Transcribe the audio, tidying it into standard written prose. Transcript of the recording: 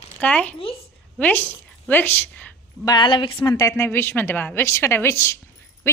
काय? Wish, Vicks. बाळाला Vicks म्हणता येत नाही, विश म्हणते बाळा. विक्स कडे विश.